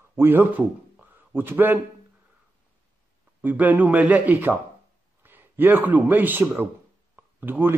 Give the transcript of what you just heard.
ويهفوا ويبانوا ملائكة، ياكلوا ما يشبعوا، تقول.